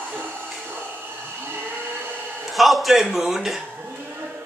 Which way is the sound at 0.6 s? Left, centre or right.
Right.